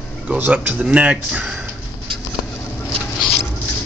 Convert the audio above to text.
It goes up to the neck.